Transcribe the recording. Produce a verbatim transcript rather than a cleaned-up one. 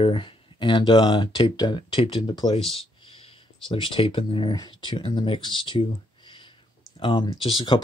And uh, taped, taped into place. So there's tape in there too, in the mix too. Um, just a couple.